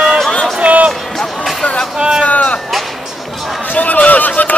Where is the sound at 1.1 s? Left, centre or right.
Centre.